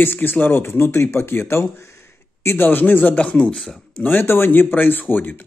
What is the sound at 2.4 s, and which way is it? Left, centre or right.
Speech, left.